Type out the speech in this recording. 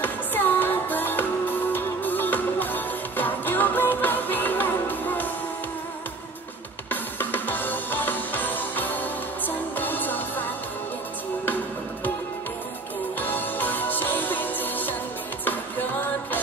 สักวัน อยากอยู่ใกล้ๆไปนานๆฉันเหมือนท้องฟ้าตอนเย็นที่มันอบอุ่นเหลือเกิน ชีวิตที่ฉันมีเธอคน